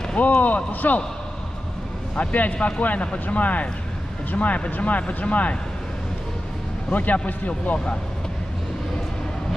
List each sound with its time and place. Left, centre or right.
0.2 s speech: left
2.1 s speech: left
6.9 s speech: left